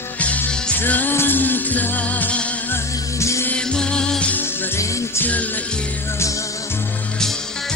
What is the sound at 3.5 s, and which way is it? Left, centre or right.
Music, centre.